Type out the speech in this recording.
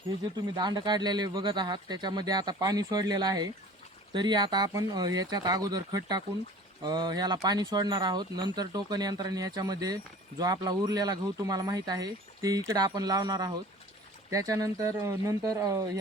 हे जे तुम्ही दांड काढलेले बघत आहात, त्याच्यामध्ये आता पाणी सोडलेलं आहे. तरी आता आपण याच्यात अगोदर खत टाकून ह्याला पाणी सोडणार आहोत. नंतर टोकन यंत्राने याच्यामध्ये जो आपला उरलेला गहू तुम्हाला माहीत आहे, ते इकडे आपण लावणार आहोत. त्याच्यानंतर नंतर.